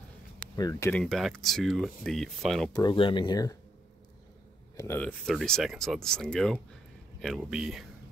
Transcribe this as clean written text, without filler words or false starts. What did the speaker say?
We're getting back to the final programming here. Another 30 seconds, let this thing go, and we'll be